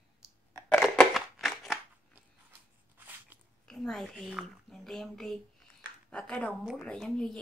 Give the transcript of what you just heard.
Cái này thì mình đem đi. Và cái đầu mút là giống như.